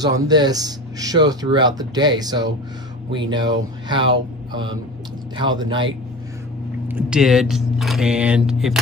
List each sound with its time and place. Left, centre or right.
0.0 s speech: centre
6.9 s speech: centre